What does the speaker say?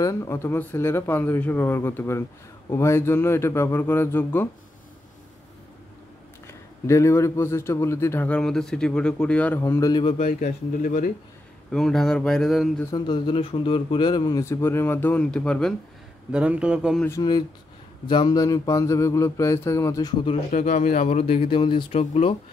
অথবা ছেলেরা পাঞ্জাবি হিসেবে ব্যবহার করতে পারেন, উভয়ের জন্য এটা ব্যবহার করার যোগ্য। ডেলিভারি প্রসেসটা বলে দিই, ঢাকার মধ্যে সিটি বোর্ডে courier, home delivery by cash on delivery, এবং ঢাকার বাইরে যারা নিতে চান তাদের জন্য সুন্দরবন কুরিয়ার এবং এসি কুরিয়ারের মাধ্যমেও নিতে পারবেন। দারুণ কালার কম্বিনেশনের এই জামদানি পাঞ্জাবিগুলোর প্রাইস থাকে মাত্র 1700 টাকা। আমি আবারও দেখিয়ে দিই আমাদের স্টকগুলো।